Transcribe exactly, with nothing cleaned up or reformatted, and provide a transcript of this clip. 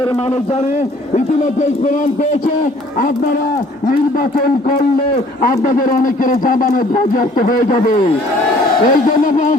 মানুষ জানে, ইতিমধ্যে প্রমাণ পেয়েছে। আপনারা নির্বাচন করলে আপনাদের অনেকের জামানত বাজেয়াপ্ত হয়ে যাবে। এই জন্য।